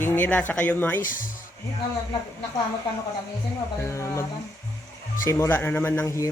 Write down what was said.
Nila saka yung mais. Nakamot kano kadamisin, Simula na naman ng.